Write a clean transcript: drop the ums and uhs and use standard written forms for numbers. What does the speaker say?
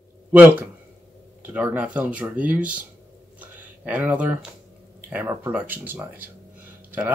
Welcome to Darknite Films Reviews and another Hammer Productions night.